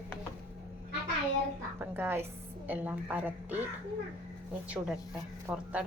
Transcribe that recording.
അപ്പം ഗായ്സ്, എല്ലാം പരത്തി ഇനി ചുടട്ടെ. പുറത്തടുപ്പ്.